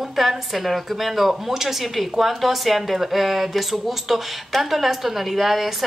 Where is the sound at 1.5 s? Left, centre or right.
Centre.